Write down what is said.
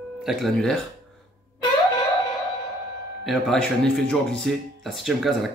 Avec l'annulaire. Et là, pareil, je fais un effet de jour glissé, la septième case à la